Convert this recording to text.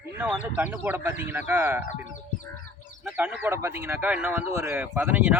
இன்னும் வந்து கண்ணு போட பார்த்தீங்கன்னாக்கா அப்படின்னு இன்னும் கண்ணு போட பார்த்தீங்கன்னாக்கா இன்னும் வந்து ஒரு 15 நாள்.